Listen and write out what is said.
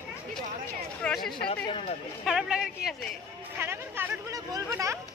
রসের সাথে খারাপ লাগার কি আছে? খারাপের কারণগুলো বলবো না।